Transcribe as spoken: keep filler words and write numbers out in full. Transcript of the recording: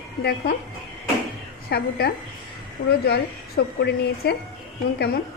দেখো সাবুটা পুরো জল সোপ করে নিয়েছে এবং কেমন।